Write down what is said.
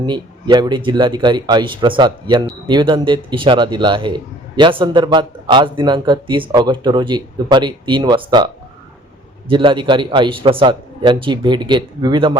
यावेळी जिल्हाधिकारी आयुष प्रसाद यांना निवेदन देत इशारा दिला आहे. या संदर्भात आज दिनांक 30 ऑगस्ट रोजी दुपारी 3 वाजता जिल्हाधिकारी आयुष प्रसाद यांची भेट घेत विविध.